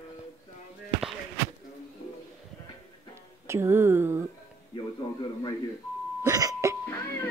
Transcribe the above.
Two. Yo, it's all good. I'm right here.